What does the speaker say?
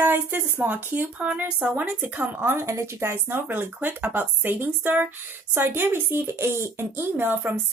Guys, this is Small Couponer, so I wanted to come on and let you guys know really quick about SavingStar. So I did receive an email from